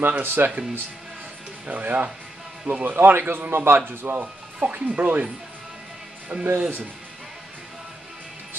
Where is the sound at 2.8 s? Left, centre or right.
Right.